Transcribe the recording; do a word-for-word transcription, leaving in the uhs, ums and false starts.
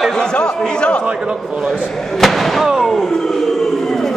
He's up, he's up. Tiger Lock follows. Oh!